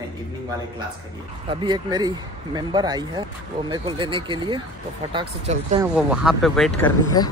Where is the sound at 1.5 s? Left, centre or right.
Centre.